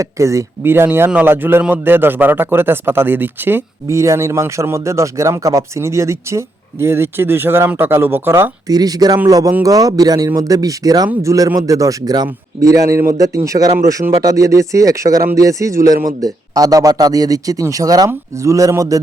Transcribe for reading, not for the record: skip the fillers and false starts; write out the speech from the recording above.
1 KG. Biryani আর নলা ঝুলের মধ্যে 10-12টা করে তেজপাতা দিয়ে দিচ্ছি। বিরিয়ানির মাংসের মধ্যে 10 গ্রাম কাবাব চিনি দিয়ে দিচ্ছি। দিয়ে দিচ্ছি 200 গ্রাম টকালু বকরা, 30 গ্রাম লবঙ্গ, বিরিয়ানির মধ্যে 20 গ্রাম, জুলের মধ্যে 10 গ্রাম। বিরিয়ানির মধ্যে 300 গ্রাম রসুন বাটা দিয়ে দিয়েছি, 100 গ্রাম দিয়েছি জুলের মধ্যে। আদা বাটা দিয়ে দিচ্ছি 300 গ্রাম, জুলের মধ্যে।